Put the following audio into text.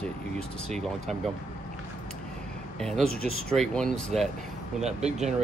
that you used to see a long time ago. And those are just straight ones that when that big generator